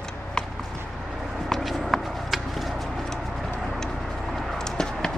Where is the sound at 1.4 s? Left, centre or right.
Centre.